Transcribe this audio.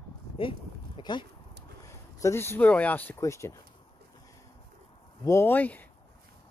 Yeah, okay. So this is where I ask the question. Why